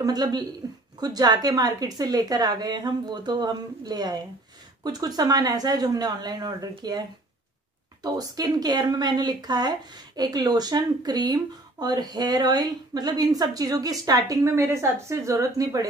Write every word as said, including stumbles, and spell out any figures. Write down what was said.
मतलब खुद जाके मार्केट से लेकर आ गए हम, वो तो हम ले आए हैं। कुछ कुछ सामान ऐसा है जो हमने ऑनलाइन ऑर्डर किया है। तो स्किन केयर में मैंने लिखा है एक लोशन, क्रीम और हेयर ऑयल। मतलब इन सब चीज़ों की स्टार्टिंग में मेरे हिसाब से ज़रूरत नहीं पड़ेगी।